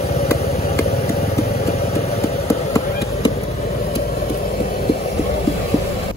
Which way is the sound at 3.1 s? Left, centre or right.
Left.